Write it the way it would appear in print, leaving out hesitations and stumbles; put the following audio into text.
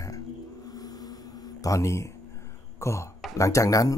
ตอนนี้ ก็หลังจากนั้น